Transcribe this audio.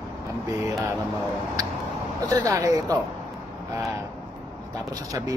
Ang bihira naman. Kasi sa akin ito. Tapos sasabihin